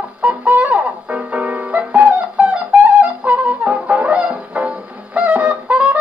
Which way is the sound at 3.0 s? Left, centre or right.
Right.